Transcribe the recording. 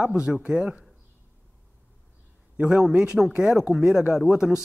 Eu quero? Eu realmente não quero comer a garota no